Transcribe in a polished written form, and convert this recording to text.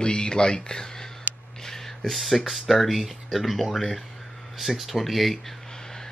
Like, it's 6:30 in the morning, 6:28.